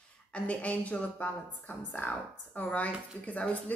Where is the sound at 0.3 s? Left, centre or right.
Left.